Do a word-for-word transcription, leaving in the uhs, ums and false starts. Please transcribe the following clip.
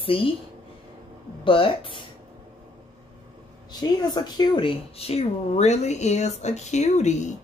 See, but she is a cutie. She really is a cutie.